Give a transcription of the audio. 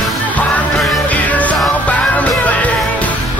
100 years of band play.